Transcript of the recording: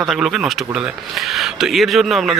পাতাগুলোকে নষ্ট করে দেয়। তো এর জন্য আপনাদের